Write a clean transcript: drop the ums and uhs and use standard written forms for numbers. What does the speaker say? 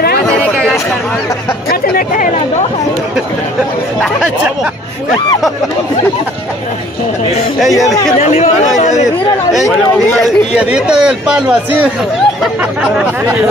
Voy a tener que agachar más. Va a tener que hacer las dos ahí. Y Edith del palo así.